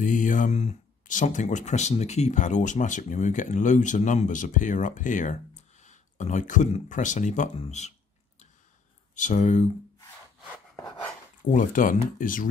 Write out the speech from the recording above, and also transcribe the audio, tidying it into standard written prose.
The something was pressing the keypad automatically, and we were getting loads of numbers appear up here, and I couldn't press any buttons. So all I've done is